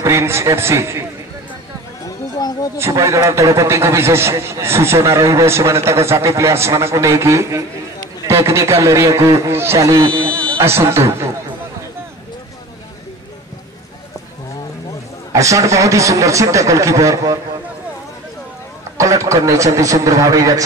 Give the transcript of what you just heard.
Prince FC. ଉଭୟ ଦଳ ଦଳପତିଙ୍କୁ ବିଶେଷ ସୂଚନା ରହିବ, ସେମାନେ ତାଙ୍କ ସାଥୀ ପ୍ଲେୟାର୍ସ ମାନଙ୍କୁ ନେଇକି ଟେକ୍ନିକାଲ ଏରିଆକୁ ଚାଲି ଆସନ୍ତୁ। ସଟ୍ ବହୁତ ହି ସୁନ୍ଦର, ସିଧା ଗୋଲକିପର କଲେକ୍ଟ କରିନେଇଛନ୍ତି ସୁନ୍ଦର ଭାବରେ।